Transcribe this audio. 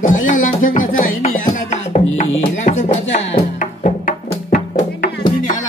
Ayo langsung saja, ini alatnya. Langsung saja. Ini alat.